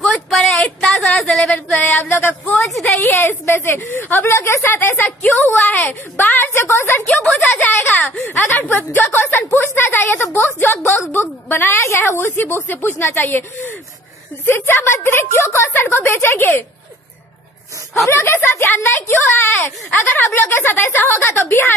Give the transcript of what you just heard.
कुछ पड़े, इतना सारा सिलेबस पड़े, हम लोग का कुछ नहीं है इसमें से। हम लोग के साथ ऐसा क्यों हुआ है? बाहर से क्वेश्चन क्यों पूछा जाएगा? अगर जो क्वेश्चन पूछना चाहिए तो बुक जो बुक बनाया गया है उसी बुक से पूछना चाहिए। शिक्षा मंत्री क्यों क्वेश्चन को बेचेंगे? हम लोग के साथ अन्याय क्यों है? अगर हम लोग के साथ ऐसा होगा तो बिहार।